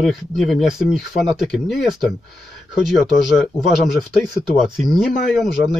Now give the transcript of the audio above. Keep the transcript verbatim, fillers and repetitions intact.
Nie wiem, ja jestem ich fanatykiem. Nie jestem. Chodzi o to, że uważam, że w tej sytuacji nie mają żadnej